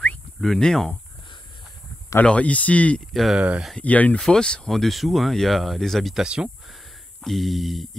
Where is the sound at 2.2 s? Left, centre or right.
Left.